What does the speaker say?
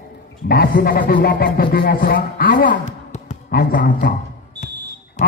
Masih nomor 8 tentunya serang Awan. Ancang-ancang.